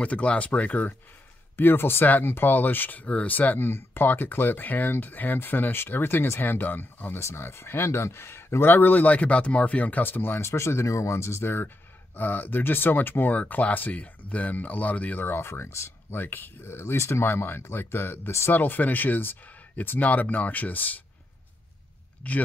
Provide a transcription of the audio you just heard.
With the glass breaker, beautiful satin polished or satin pocket clip, hand finished. Everything is hand done on this knife, hand done. And what I really like about the Marfione custom line, especially the newer ones, is they're just so much more classy than a lot of the other offerings. Like, at least in my mind, like the subtle finishes, it's not obnoxious.